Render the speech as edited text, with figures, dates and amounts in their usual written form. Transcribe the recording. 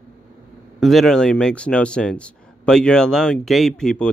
Literally makes no sense. But you're allowing gay people